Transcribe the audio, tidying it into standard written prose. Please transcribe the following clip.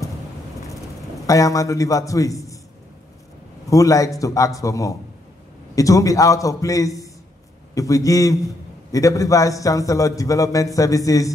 I am an Oliver Twist who likes to ask for more. It won't be out of place if we give the Deputy Vice Chancellor Development Services.